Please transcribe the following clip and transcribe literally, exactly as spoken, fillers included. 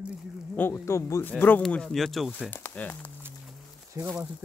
어, 또 무, 물어보고 싶으면 여쭤보세요. 예. 제가 봤을 때.